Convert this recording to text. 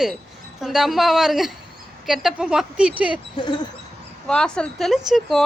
இந்த அம்மா பாருங்க கெட்டப்ப மாற்றிட்டு வாசல் தெளிச்சு.